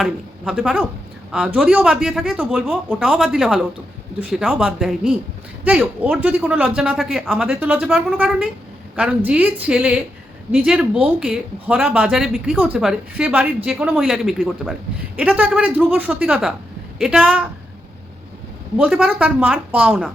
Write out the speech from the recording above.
পারেনি, ভাবতে পারো? যদিও বাদ দিয়ে থাকে তো বলবো ওটাও বাদ দিলে ভালো হতো, কিন্তু সেটাও বাদ দেয়নি। যাই হোক, ওর যদি কোনো লজ্জা না থাকে, আমাদের তো লজ্জা পাওয়ার কোনো কারণ নেই। কারণ যে ছেলে নিজের বউকে ভরা বাজারে বিক্রি করতে পারে, সে বাড়ির যে কোনো মহিলাকে বিক্রি করতে পারে। এটা তো একেবারে ধ্রুব সত্যি কথা। এটা বলতে পারো তার মার পাও না।